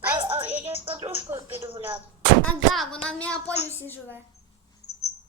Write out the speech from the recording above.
А я з подружкою піду гуляти. Ага, вона в Мегаполісі живе.